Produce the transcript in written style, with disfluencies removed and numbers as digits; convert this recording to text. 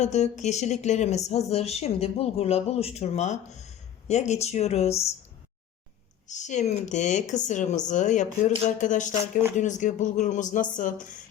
Yeşilliklerimiz hazır. Şimdi bulgurla buluşturmaya geçiyoruz. Şimdi kısırımızı yapıyoruz arkadaşlar. Gördüğünüz gibi bulgurumuz nasıl?